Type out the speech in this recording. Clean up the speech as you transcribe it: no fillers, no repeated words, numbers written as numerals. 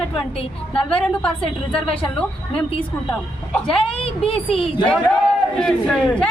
42% రిజర్వేషన్లు మేము తీసుకుంటాం. జై బీసీ, జై.